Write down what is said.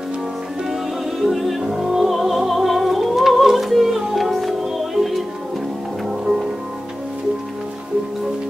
슬퍼 어찌 없소이다.